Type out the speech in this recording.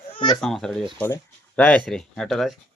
ఇంకా సమస్య రెడీ చేసుకోవాలి. రాయశ్రీ ఎట్ట రాసి.